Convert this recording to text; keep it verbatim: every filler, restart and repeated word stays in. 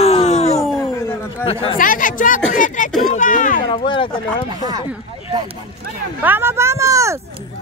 ¡Salga Choco y entre Chuga! Para afuera, que le ¡Vamos, vamos!